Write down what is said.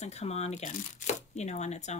Come on again, you know, on its own.